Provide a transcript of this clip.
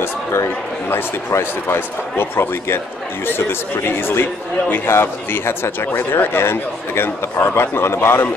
This very nicely priced device will probably get used to this pretty easily. We have the headset jack right there, and again the power button on the bottom.